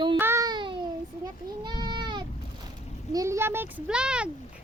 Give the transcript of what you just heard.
Guys, ingat-ingat. Nelia Makes Vlog.